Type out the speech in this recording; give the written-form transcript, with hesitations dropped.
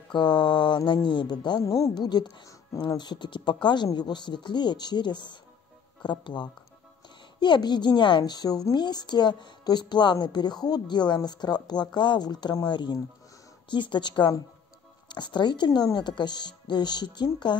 на небе, да, но будет все-таки покажем его светлее через краплак. И объединяем все вместе, то есть плавный переход делаем из краплака в ультрамарин. Кисточка строительная у меня такая щетинка.